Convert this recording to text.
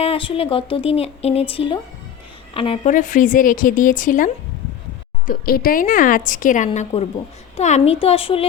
আসলে গতদিন এনেছিল, আনার পরে ফ্রিজে রেখে দিয়েছিলাম। তো এটাই না আজকে রান্না করব। তো আমি তো আসলে